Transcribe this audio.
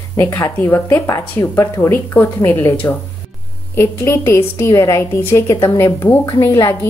ને ખાતી વખતે પાછી ઉપર થોડીક કોથમીર લેજો. એટલી ટેસ્ટી વેરાયટી છે કે તમને ભૂખ નહીં લાગી.